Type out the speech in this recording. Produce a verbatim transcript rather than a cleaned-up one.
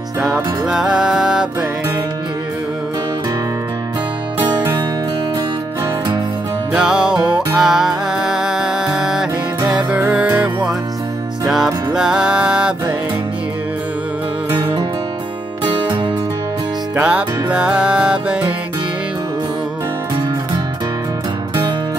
Stop loving you. No, I never once stopped loving you. Stop loving you.